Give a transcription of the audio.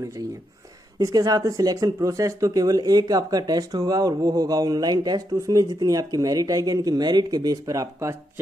चाहिए। इसके साथ सिलेक्शन प्रोसेस तो केवल एक आपका टेस्ट होगा और वो होगा ऑनलाइन टेस्ट। उसमें जितनी आपकी मेरिट आएगी यानी कि मेरिट के बेस पर आपका